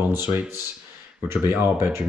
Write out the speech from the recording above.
En suites, which will be our bedroom.